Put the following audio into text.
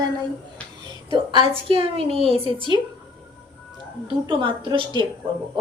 জানাই। তো আজকে আমি নিয়ে এসেছি দুটো মাত্র স্টেপ করব।